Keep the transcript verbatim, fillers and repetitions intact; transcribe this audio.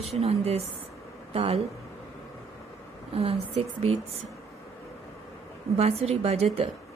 On this tal, uh, six beats, Bansuri Bajat.